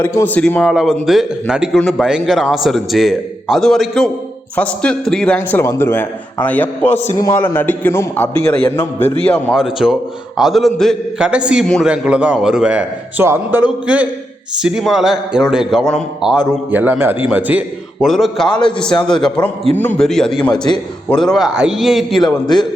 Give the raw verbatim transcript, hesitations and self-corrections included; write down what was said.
வரைக்கும் சினிமாவில் வந்து நடிக்கணும்னு பயங்கர ஆசை இருந்துச்சு. அது வரைக்கும் ஃபஸ்ட்டு த்ரீ ரேங்க்ஸில் வந்துடுவேன். ஆனால் எப்போ சினிமாவில் நடிக்கணும் அப்படிங்கிற எண்ணம் வெறியாக மாறுச்சோ அதுலேருந்து கடைசி மூணு ரேங்க்குள்ளே தான் வருவேன். ஸோ அந்தளவுக்கு சினிமாவில் என்னுடைய கவனம், ஆர்வம் எல்லாமே அதிகமாச்சு. ஒரு தடவை காலேஜ் சேர்ந்ததுக்கப்புறம் இன்னும் வெறி அதிகமாச்சு. ஒரு தடவை ஐஐடியில் வந்து.